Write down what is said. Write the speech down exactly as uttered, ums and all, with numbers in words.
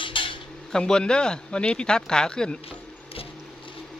ข้างบนเด้อวันนี้พี่ทัศน์ขาขึ้น